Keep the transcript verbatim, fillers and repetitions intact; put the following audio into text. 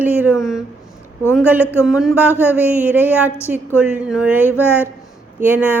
உங்களுக்கு முன்பாகவே இறையாட்சிக்குள் நுழைவர் என.